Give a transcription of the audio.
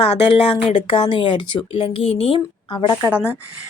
അതെല്ലാം അങ്ങ് എടുക്കാമെന്ന് വിചാരിച്ചു. ഇല്ലെങ്കിൽ ഇനിയും അവിടെ കിടന്ന്.